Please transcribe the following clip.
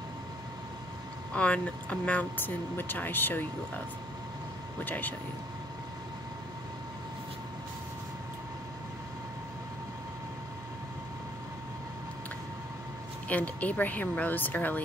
On a mountain which I show you. And Abraham rose early.